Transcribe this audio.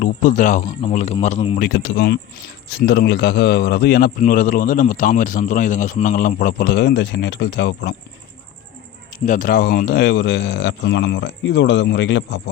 உப்பு திராவகம் நம்மளுக்கு மருந்து முடிக்கிறதுக்கும் சிந்தரங்களுக்காக வர்றது. ஏன்னா பின்வரதில் வந்து நம்ம தாமரை சந்திரம் இதுங்க சுண்ணங்கள்லாம் போட போகிறதுக்காக இந்த செந்நீர்கள் தேவைப்படும். இந்த திராவகம் வந்து ஒரு அற்புதமான முறை. இதோட முறைகளை பார்ப்போம்.